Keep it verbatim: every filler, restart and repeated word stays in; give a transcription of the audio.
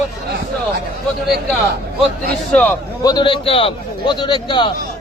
বত্রিশশো বত্রিশশো বত্রিশশো বত্রিশশো বত্রিশশো।